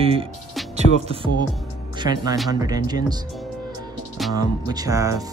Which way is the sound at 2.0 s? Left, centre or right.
Centre.